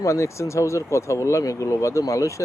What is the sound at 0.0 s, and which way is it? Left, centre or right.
Speech, left.